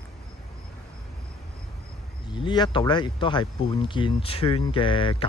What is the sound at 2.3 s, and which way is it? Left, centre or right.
Speech, centre.